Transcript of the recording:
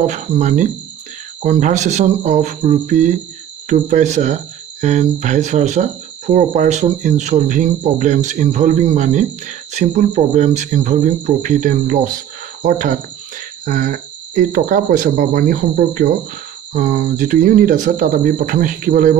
Of money, conversion of rupee to paisa and vice versa, four operation in solving problems involving money, simple problems involving profit and loss. অৰ্থাৎ এই টকা পইচা বা মানি সম্পৰ্কীয় যিটো unit আছে, তাত আমি প্ৰথমে শিকিব লাগিব।